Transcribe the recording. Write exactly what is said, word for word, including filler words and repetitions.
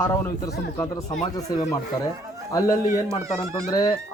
ಆಹಾರವನ್ನು ವಿತರಿಸುವ ಮುಖಾಂತರ ಸಮಾಜ ಸೇವೆ ಮಾಡ್ತಾರೆ. ಅಲ್ಲಲ್ಲಿ ಏನು ಮಾಡ್ತಾರೆ ಅಂತಂದರೆ.